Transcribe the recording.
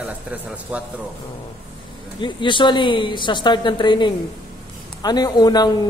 Alas 3, alas 4. Usually, sa start ng training, ano yung unang